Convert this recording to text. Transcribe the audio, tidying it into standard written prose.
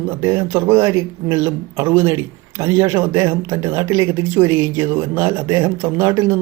അദ്ദേഹം സർവ്വകാര്യങ്ങളിലും അറിവ് നേടി. അതിനുശേഷം അദ്ദേഹം തന്റെ നാട്ടിലേക്ക് തിരിച്ചു വരികയും ചെയ്തു. എന്നാൽ അദ്ദേഹം തമിഴ്നാട്ടിൽ നിന്ന്.